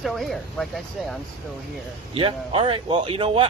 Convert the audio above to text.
Still here. Like I say, I'm still here. Yeah. You know? All right. Well, you know what?